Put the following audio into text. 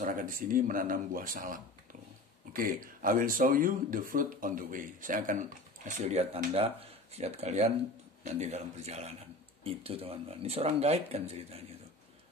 Masyarakat di sini menanam buah salak. Oke, I will show you the fruit on the way. Saya akan kasih lihat Anda, lihat kalian nanti dalam perjalanan. Itu, teman-teman. Ini seorang guide kan ceritanya itu.